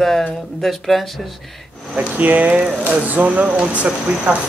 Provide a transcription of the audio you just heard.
das pranchas. Aqui é a zona onde se aplica a